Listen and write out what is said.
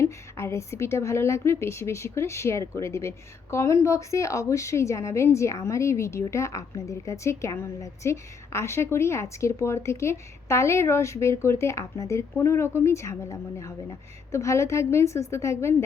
আর রেসিপিটা ভালো লাগলে বেশি বেশি করে শেয়ার করে দিবেন। কমেন্ট বক্সে অবশ্যই জানাবেন যে আমার এই ভিডিওটা আপনাদের কাছে কেমন লাগছে। আশা করি আজকের পর থেকে তালের রস বের করতে আপনাদের কোনো রকমই ঝামেলা মনে হবে না। তো ভালো থাকবেন, সুস্থ থাকবেন।